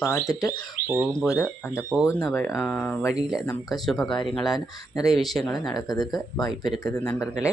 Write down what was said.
பார்த்துட்டு போகும்போது அந்த போன வழியில் நமக்கு சுபகாரியங்களான நிறைய விஷயங்களும் நடக்கிறதுக்கு வாய்ப்பு இருக்குது நண்பர்களே.